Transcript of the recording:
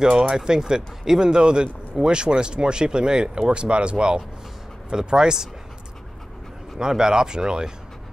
I think that even though the Wish one is more cheaply made, it works about as well. For the price, not a bad option, really.